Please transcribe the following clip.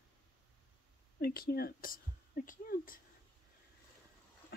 I can't.